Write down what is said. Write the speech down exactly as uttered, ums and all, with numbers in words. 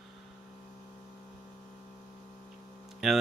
And